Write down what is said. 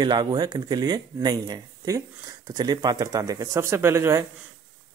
लागू है, किन के लिए नहीं है। ठीक है, तो चलिए पात्रता देखें। सबसे पहले जो है